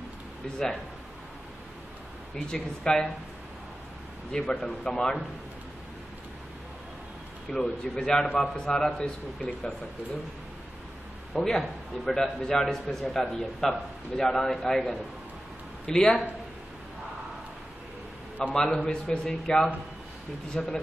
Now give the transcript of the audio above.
Design, नीचे खिसकाया, ये button command close, ये विजार्ड वापस आ रहा तो इसको क्लिक कर सकते हो। हो गया, ये बेटा विजार्ड इस पे से हटा दिया, तब विजार्ड आएगा नहीं। क्लियर। अब मान लो हम इसमें से क्या प्रतिशत।